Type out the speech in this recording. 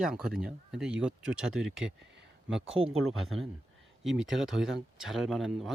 않거든요. 근데 이것조차도 이렇게 막 커온 걸로 봐서는 이 밑에가 더 이상 자랄 만한